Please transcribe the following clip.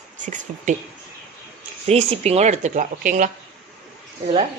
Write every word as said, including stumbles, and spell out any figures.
Six fifty free ஷிப்பிங்கோடு எடுத்துக்கலாம். ஓகேங்களா? இதில்.